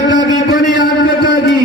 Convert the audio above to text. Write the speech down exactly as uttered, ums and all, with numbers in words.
ಕೊನೆಯ ಅಂಕಕ್ಕಾಗಿ.